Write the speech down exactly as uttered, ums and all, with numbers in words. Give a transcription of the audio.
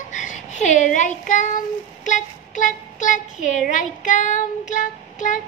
Here I come, cluck, cluck, cluck. Here I come, cluck, cluck.